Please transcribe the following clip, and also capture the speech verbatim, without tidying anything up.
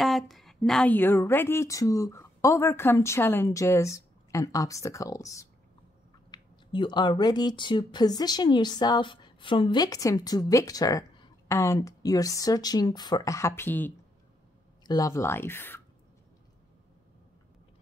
That now you're ready to overcome challenges and obstacles. You are ready to position yourself from victim to victor, and you're searching for a happy love life.